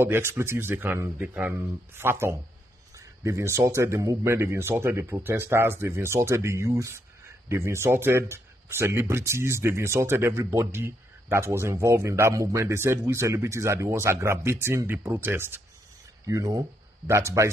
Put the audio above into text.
The expletives they can fathom. They've insulted the movement, they've insulted the protesters, they've insulted the youth, they've insulted celebrities, they've insulted everybody that was involved in that movement. They said we celebrities are the ones aggravating the protest. You know, that by